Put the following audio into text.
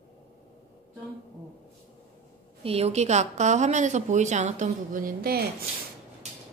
0.5. 여기가 아까 화면에서 보이지 않았던 부분인데.